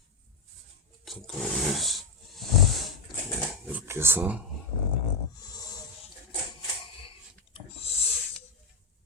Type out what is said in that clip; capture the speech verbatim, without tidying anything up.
잠깐만요. 네, 이렇게 해서.